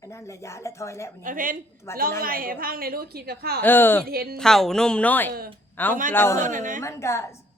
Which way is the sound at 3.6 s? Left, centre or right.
Left.